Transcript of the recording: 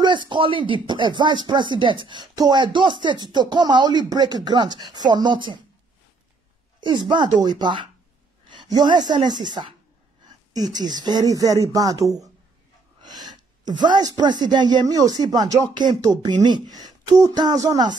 Always calling the vice president to Edo State to come and only break ground for nothing. It's bad, oh, Epa. Your Excellency, sir, it is very, very bad, oh. Vice President Yemi Osinbajo came to Benin 2000.